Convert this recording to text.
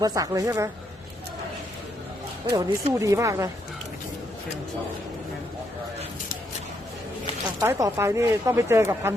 ปสรรคเลยใช่ไหม แต่วันนี้สู้ดีมากนะ อ่ะไฟต์ต่อไปนี่ต้องไปเจอกับพัน